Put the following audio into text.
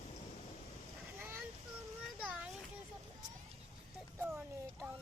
Sana yang turun dah, ini tuh.